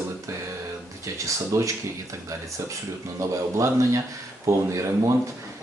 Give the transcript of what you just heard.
Дитячі садочки і так далі. Це абсолютно нове обладнання, повний ремонт.